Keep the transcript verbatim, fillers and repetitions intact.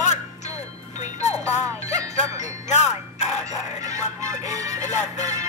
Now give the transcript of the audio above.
One, two, three, four, five, six, seven, eight, nine, ten. One more is eleven.